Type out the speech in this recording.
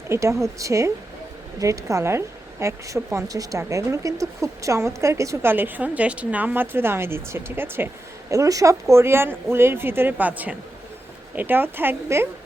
এটা হচ্ছে red colour, 150 টাকা। এগুলো কিন্তু খুব চমৎকার কিছু কালেকশন, জাস্ট নামমাত্র দামে দিচ্ছে, ঠিক আছে? এগুলো সব কোরিয়ান উলের ভিতরে পাচ্ছেন। এটাও থাকবে।